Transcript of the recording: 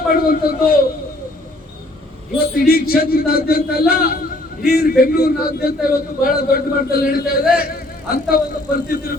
ಮಾಡುವಂತದ್ದು ಇವತ್ತು ಇಡೀ ಕ್ಷೇತ್ರದಾದ್ಯಂತ ಅಲ್ಲ, ಇಡೀ ಬೆಂಗಳೂರಿನಾದ್ಯಂತ ಇವತ್ತು ಬಹಳ ದೊಡ್ಡ ಮಟ್ಟದಲ್ಲಿ ನಡೀತಾ ಇದೆ. ಅಂತ ಒಂದು ಪರಿಸ್ಥಿತಿ.